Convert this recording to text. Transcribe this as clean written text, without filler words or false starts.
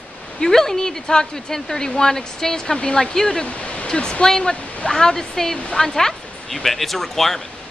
You really need to talk to a 1031 exchange company like you to explain how to save on taxes. You bet. It's a requirement.